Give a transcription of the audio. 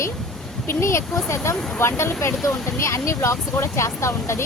పిన్ని ఎక్కువ శాతం వంటలు పెడుతూ ఉంటుంది, అన్ని వ్లాగ్స్ కూడా చేస్తూ ఉంటుంది.